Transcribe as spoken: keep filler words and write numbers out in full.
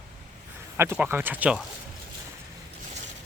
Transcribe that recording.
알도 꽉꽉 찼죠.